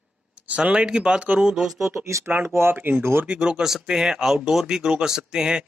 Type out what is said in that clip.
Sunlight की बात करूं दोस्तों तो इस प्लांट को आप इंडोर भी ग्रो कर सकते हैं, आउटडोर भी ग्रो कर सकते हैं।